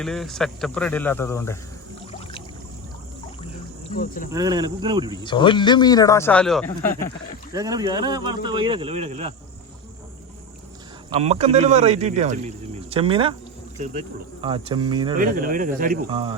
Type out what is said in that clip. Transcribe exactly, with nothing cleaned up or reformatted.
Setup ready അല്ലാത്തത് കൊണ്ട്. വലിയ മീനടാ ശാലോ. നമുക്ക് എന്തെങ്കിലും വെറൈറ്റി കിട്ടിയാ മതി. ചെമ്മീനാ? ആ, ചെമ്മീന. ആ.